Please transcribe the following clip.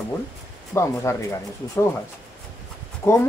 Árbol, vamos a regar en sus hojas. ¿Cómo?